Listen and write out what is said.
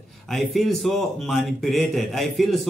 I feel so manipulated. I feel so.